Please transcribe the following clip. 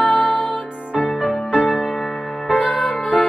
Come.